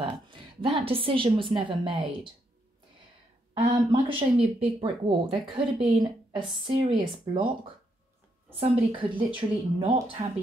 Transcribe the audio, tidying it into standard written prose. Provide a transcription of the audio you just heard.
That decision was never made. Michael showed me a big brick wall. There could have been a serious block. Somebody could literally not have been